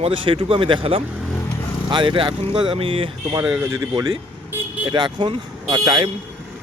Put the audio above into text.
তোমাদের সেইটুকু আমি দেখালাম। আর এটা এখনকার আমি তোমার যদি বলি, এটা এখন টাইম।